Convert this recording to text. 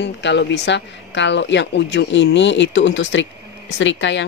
Kalau bisa, kalau yang ujung ini itu untuk setrika yang